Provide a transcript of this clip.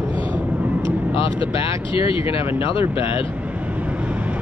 Off the back here, you're gonna have another bed.